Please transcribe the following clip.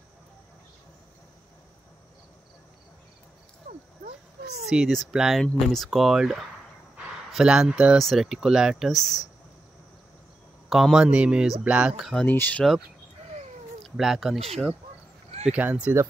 See, this plant name is called Phyllanthus reticulatus. Common name is black honey shrub. Black honey shrub. You can see the